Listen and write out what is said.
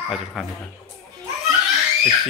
가지러 갑니다. 택시.